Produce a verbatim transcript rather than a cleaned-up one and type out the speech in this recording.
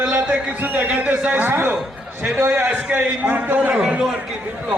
মেলাতে কিছু দেখাতে চাইছিল, সেটাই আজকে এই মুহূর্তে দেখালো আর কি বিপ্লব।